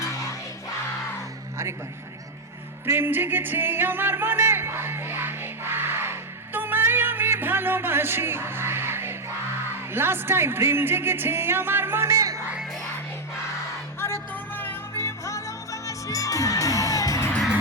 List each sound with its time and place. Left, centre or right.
0.0 s music: left
2.8 s music: right
9.9 s speech: right
12.1 s music: right
14.0 s music: left